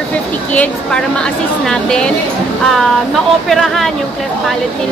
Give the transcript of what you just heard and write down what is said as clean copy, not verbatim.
50 kids para ma-assist natin, maoperahan yung cleft palate nila.